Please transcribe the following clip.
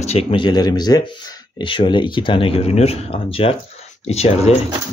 Çekmecelerimizi şöyle iki tane görünür ancak içeride.